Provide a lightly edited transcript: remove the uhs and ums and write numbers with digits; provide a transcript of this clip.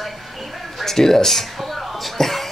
Let's do this.